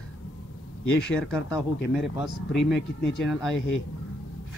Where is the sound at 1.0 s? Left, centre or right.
Centre.